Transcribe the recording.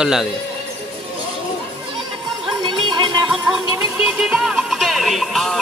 ଲାଗେ।